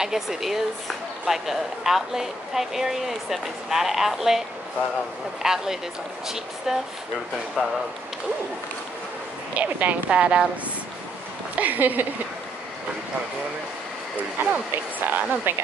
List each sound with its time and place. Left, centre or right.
0.0 s speech: centre
5.4 s speech: centre
7.6 s speech: centre
9.5 s speech: right
11.5 s speech: right
14.4 s speech: right